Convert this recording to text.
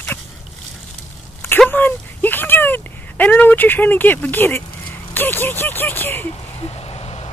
Come on, you can do it. I don't know what you're trying to get, but get it. Get it, get it, get it, get it, get it.